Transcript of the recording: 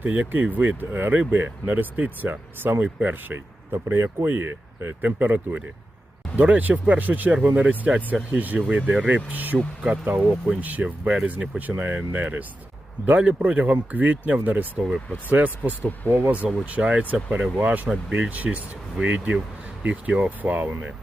Який вид риби нереститься самий перший та при якої температурі? До речі, в першу чергу нерестяться хижі види риб, щука та окунь ще в березні починає нерест. Далі протягом квітня в нерестовий процес поступово залучається переважна більшість видів іхтіофауни.